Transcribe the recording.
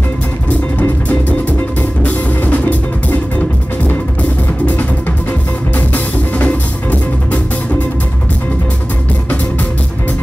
(no speech)